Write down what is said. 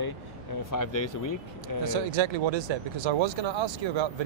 5 days a week. So exactly what is that? Because I was going to ask you about